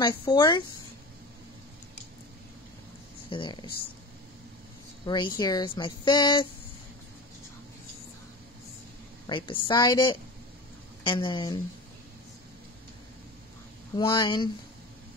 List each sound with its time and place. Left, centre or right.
0.0 s speech: centre
3.3 s speech: left
5.0 s speech: centre
9.3 s speech: centre
13.9 s speech: centre